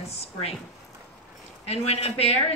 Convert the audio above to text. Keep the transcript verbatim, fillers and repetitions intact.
Spring. And when a bear